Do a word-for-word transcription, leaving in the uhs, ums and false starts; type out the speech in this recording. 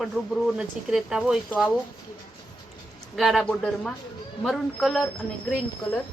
પણ રૂબરૂ નજીક રહેતા હોય તો આવો. ગાળા બોર્ડરમાં મરૂન કલર અને ગ્રીન કલર.